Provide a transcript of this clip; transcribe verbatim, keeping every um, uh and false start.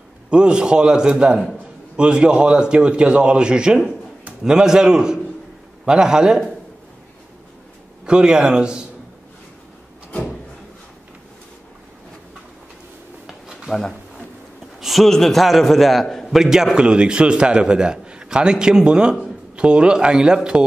O'z holatidan o'zga holatga o'tkaza olish uchun nima zarur? Mana hali ko'rganimiz. Mana so'zni ta'rifida bir gap qiluvdik, so'z ta'rifida. Qani kim buni to'g'ri anglab, to'g'ri.